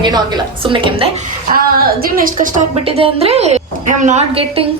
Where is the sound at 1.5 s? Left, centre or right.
Right.